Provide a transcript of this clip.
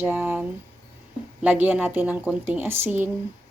Dyan. Lagyan natin ng konting asin.